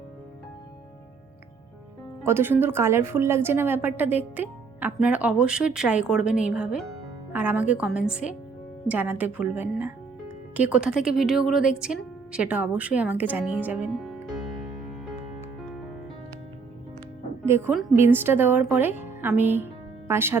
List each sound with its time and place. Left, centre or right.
2.2 s a woman's voice: centre
17.4 s a woman's voice: centre